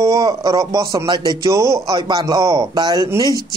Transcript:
របស់សម្ដេចតេជោឲ្យបានល្អ ដែលនេះ។